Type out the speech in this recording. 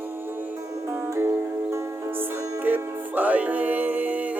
สะเก็ดไฟ